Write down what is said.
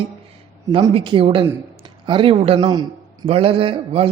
நம்பிக்கையுடன் அறிவுடனும் வளர.